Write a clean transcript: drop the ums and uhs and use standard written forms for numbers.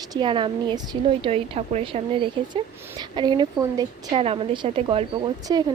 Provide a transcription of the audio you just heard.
মিষ্টি আর আম নিয়ে এসেছিলো, ওইটা ওই ঠাকুরের সামনে রেখেছে। আর এখানে ফোন দেখছে আর আমাদের সাথে গল্প করছে। এখানে।